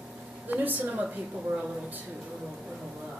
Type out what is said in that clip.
The new cinema people were a little too, little.